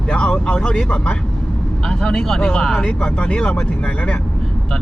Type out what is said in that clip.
เดี๋ยวเอาเท่านี้ก่อนไหม อ่ะเท่านี้ก่อนดีกว่า เท่านี้ก่อนตอนนี้เรามาถึงไหนแล้วเนี่ย ตอน